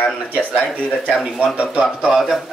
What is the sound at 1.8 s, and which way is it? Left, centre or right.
Speech, centre.